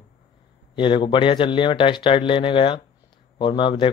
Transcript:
ये देखो बढ़िया चल रही है। मैं टेस्ट राइड लेने गया और मैं अब देखो।